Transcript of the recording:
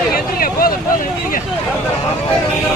போதும் போதும்.